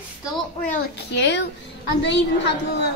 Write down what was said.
They look really cute, and they even have the little